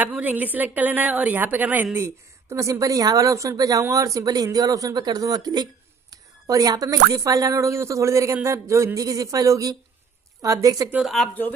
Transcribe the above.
पे मुझे English select कर लेना है और यहाँ पे करना है हिंदी। तो मैं सिंपली यहाँ वाला ऑप्शन पे जाऊँगा और सिंपली हिंदी वाला ऑप्शन पे कर दूंगा क्लिक। और यहाँ पे मैं zip file download होगी दोस्तों थोड़ी देर के अंदर, जो हिंदी की जिप फाइल होगी आप देख सकते हो। तो आप जो भी